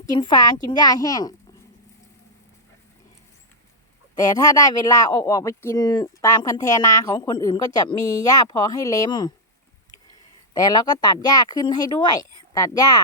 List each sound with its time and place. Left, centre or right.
0.0 s speech: centre
4.2 s speech: centre
10.5 s speech: centre